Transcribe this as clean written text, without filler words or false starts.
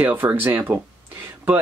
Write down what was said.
For example. But